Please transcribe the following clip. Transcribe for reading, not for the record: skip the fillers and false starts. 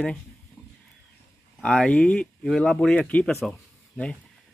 Né? Aí eu elaborei aqui, pessoal, né?